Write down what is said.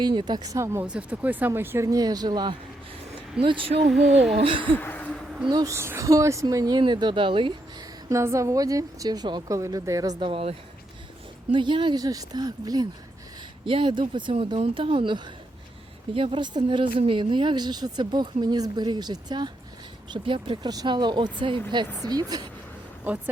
Так само, це в такій самій херні я жила. Ну чого? Ну щось мені не додали на заводі, чи що, коли людей роздавали. Ну як же ж так, блін? Я йду по цьому даунтауну, я просто не розумію, ну як же ж оце Бог мені зберіг життя, щоб я прикрашала оцей, блядь, світ, оце.